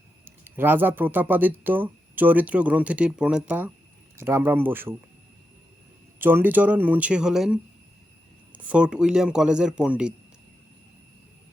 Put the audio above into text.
রাজা প্রতাপাদিত্য চরিত্র গ্রন্থটির প্রণেতা রামরাম বসু। চণ্ডীচরণ মুন্সী হলেন ফোর্ট উইলিয়াম কলেজের পণ্ডিত।